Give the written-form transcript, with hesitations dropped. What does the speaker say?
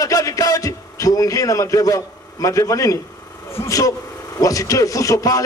Kaa vikao eti tuongee na madereva nini? Fuso, wasitoe fuso pale.